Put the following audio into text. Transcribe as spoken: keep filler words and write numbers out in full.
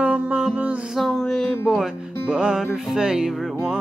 Mama's only boy, but her favorite one.